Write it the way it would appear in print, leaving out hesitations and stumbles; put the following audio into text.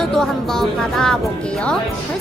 도 한번 받아볼게요.